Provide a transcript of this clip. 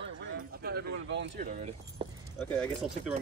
I thought everyone volunteered already. Okay, I guess I'll take the.